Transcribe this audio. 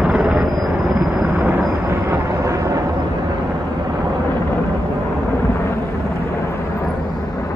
(no speech)